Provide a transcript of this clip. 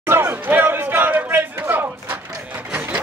Yo, this guy that raises up.